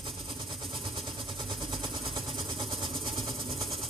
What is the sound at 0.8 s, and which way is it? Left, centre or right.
Vehicle, centre.